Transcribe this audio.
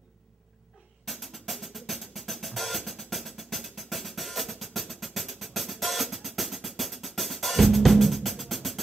(no speech)